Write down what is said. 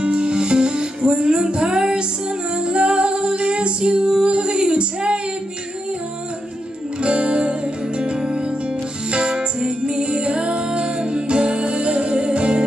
When the person I love is you, you take me under, take me under.